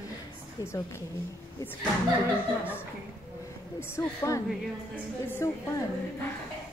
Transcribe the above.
It's okay. It's fun to do this. It's so fun. It's so fun.